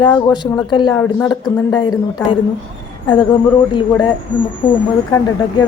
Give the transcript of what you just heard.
ആഘോഷങ്ങളൊക്കെ എല്ലാവരും നടക്കുന്നുണ്ടായിരുന്നു കേട്ടായിരുന്നു. അതൊക്കെ നമ്മൾ റോട്ടിൽ കൂടെ നമ്മൾ പോകുമ്പോൾ അത് കണ്ടിട്ടൊക്കെയാണ്.